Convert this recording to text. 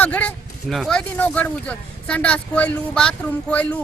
ગળે? ના. કોઈ દી ન ગળવું જોઈએ. સંડાસ ખોયલું, બાથરૂમ ખોયલું.